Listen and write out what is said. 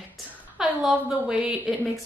I love the weight. It makes